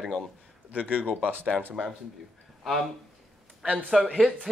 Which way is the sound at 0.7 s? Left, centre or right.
Right.